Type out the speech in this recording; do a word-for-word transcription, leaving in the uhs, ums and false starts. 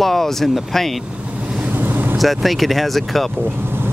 Flaws in the paint, because I think it has a couple.